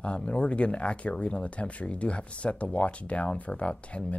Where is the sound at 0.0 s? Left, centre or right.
Left.